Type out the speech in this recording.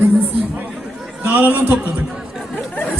Sen? Dağlardan topladık.